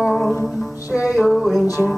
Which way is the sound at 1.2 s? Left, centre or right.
Centre.